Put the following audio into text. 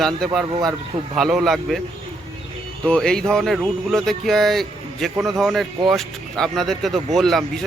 জানতে পারবো আর খুব ভালোও লাগবে। তো এই ধরনের রুটগুলোতে কী হয়, যে কোনো ধরনের কস্ট আপনাদেরকে তো বললাম, বিশেষ।